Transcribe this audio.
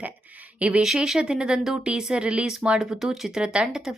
ಈ ವಿಶೇಷ ದಿನದಂದು ಟೀಸರ್ ರಿಲೀಸ್ ಮಾಡುವುದು ಚಿತ್ರತಂಡದವರ.